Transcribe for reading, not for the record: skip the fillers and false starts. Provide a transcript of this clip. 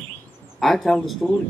I tell the story.